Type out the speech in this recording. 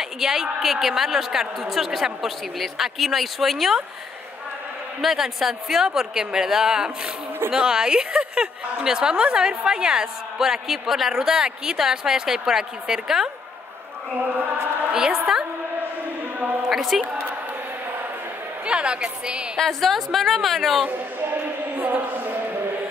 Y hay que quemar los cartuchos que sean posibles. Aquí no hay sueño, no hay cansancio, porque en verdad no hay. Y nos vamos a ver fallas por aquí, por la ruta de aquí, todas las fallas que hay por aquí cerca. Y ya está. ¿A que sí? Claro que sí. Las dos mano a mano.